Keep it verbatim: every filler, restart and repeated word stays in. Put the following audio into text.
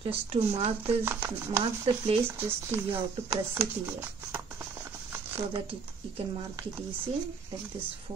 Just to mark this, mark the place, just to you have to press it here so that it, you can mark it easy, like this.